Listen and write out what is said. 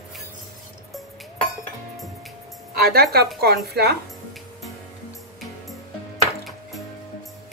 आधा cup cornflour.